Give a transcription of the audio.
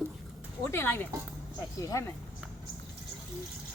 အိုးတင်လိုက်မယ်။အဲရေထည့်မယ်။